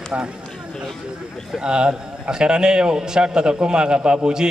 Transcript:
اخرنی یو شرط ته کوم هغه بابوجي.